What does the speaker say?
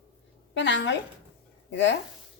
இப்போ நாங்கள் இதை